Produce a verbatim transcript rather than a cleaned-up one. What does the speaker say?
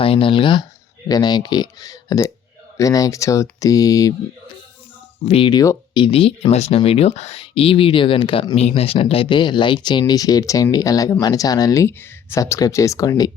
ఫైనల్గా వినాయకి అదే వినాయక చవితి వీడియో ఇది, నిమజ్జనం వీడియో. ఈ వీడియో కనుక మీకు నచ్చినట్లయితే లైక్ చేయండి, షేర్ చేయండి, అలాగే మన ఛానల్ని సబ్స్క్రైబ్ చేసుకోండి.